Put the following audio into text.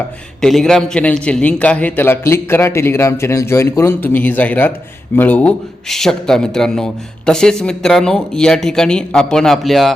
Telegram चॅनलचे link आहे, त्याला click करा. Telegram channel join करून तुम्ही ही जाहिरात मिळवू शकता मित्रांनो. तसेच मित्रांनो, या ठिकाणी आपण आपल्या